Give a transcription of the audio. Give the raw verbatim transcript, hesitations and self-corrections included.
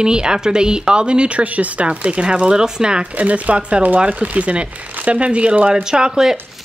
Eat after they eat all the nutritious stuff. They can have a little snack, and this box had a lot of cookies in it. Sometimes you get a lot of chocolate.